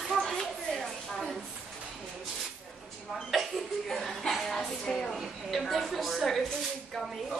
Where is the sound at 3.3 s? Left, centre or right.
Centre.